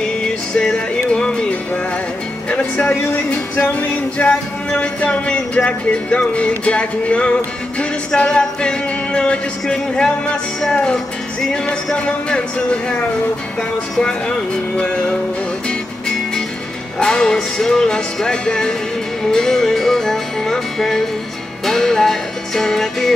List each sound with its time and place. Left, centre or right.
0.6 s music: centre
3.5 s a sound: left
8.2 s music: centre
17.0 s music: centre